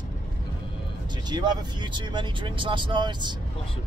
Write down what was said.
Did you have a few too many drinks last night? Possibly.